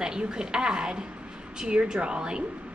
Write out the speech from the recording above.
That you could add to your drawing.